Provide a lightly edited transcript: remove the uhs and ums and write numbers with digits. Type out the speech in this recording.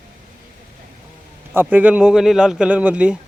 African mahogany Lal कलरमधली.